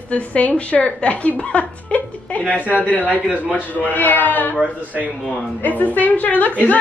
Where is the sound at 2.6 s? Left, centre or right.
Right.